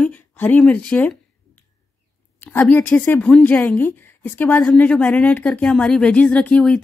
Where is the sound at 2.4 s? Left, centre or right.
Left.